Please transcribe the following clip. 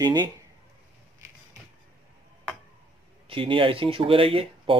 चीनी icing sugar है ये।